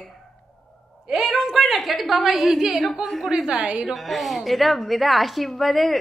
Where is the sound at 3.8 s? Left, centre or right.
Centre.